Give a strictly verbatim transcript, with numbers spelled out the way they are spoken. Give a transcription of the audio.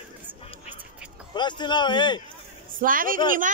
Пращи на, ей! Слави, внимание!